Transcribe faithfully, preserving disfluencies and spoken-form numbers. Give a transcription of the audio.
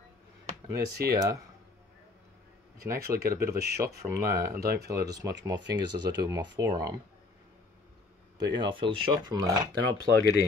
And this here, you can actually get a bit of a shock from that. I don't feel it as much with my fingers as I do with my forearm. But yeah, I feel a shock from that. Then I plug it in.